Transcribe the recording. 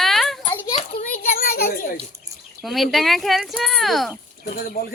কুমির ডাঙ্গা খেলছো?